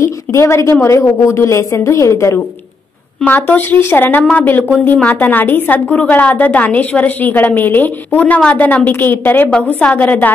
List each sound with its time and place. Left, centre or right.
0.0 s a woman's voice: left
3.3 s a woman's voice: left
4.2 s a woman's voice: centre